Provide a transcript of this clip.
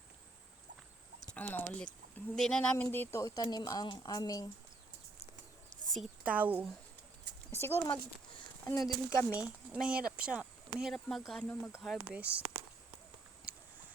Ano ulit. Hindi na namin dito itanim ang aming sitaw. Siguro ano din kami, mahirap siya, mahirap mag-harvest.